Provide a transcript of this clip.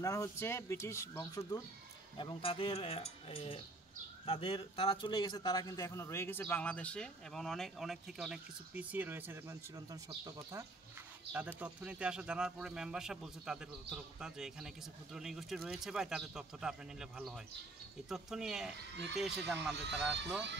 ওনারা হচ্ছে ব্রিটিশ বংশোদ্ভূত এবং তারা চলে গেছে, তারা কিন্তু এখনও রয়ে গেছে বাংলাদেশে এবং অনেক অনেক থেকে অনেক কিছু পিছিয়ে রয়েছে, যেমন চিরন্তন সত্য কথা। তাদের তথ্য নিতে আসা জানার পরে মেম্বার সাহেব বলছে তাদের তথ্যের কথা যে এখানে কিছু ক্ষুদ্র নৃগোষ্ঠী রয়েছে ভাই, তাদের তথ্যটা আপনি নিলে ভালো হয়। এই তথ্য নিয়ে নিতে এসে জানলাম যে তারা আসলো।